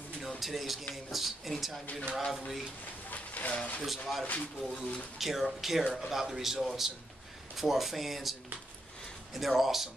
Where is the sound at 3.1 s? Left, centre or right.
Left.